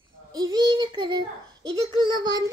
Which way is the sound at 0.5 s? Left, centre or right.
Centre.